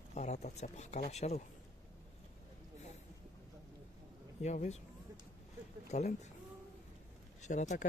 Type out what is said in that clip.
Arată țeapa, ca la șalău. Ia vezi? Talent. Și arată ca